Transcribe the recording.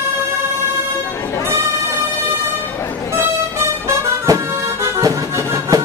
(no speech)